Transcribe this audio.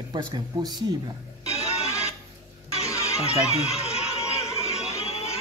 Presque impossible. Regardez.